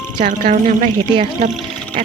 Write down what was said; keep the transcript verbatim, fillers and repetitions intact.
যার কারণে আমরা হেঁটে আসলাম।